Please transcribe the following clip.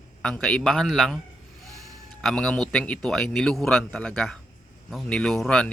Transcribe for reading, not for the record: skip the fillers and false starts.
Ang kaibahan lang, ang mga mutyang ito ay niluhuran talaga, no? Niluhuran.